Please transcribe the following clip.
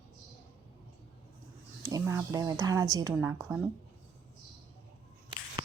એમાં આપણે હવે ધાણા જીરું નાખવાનું.